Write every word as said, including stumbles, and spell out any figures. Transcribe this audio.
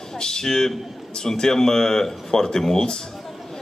Și suntem foarte mulți.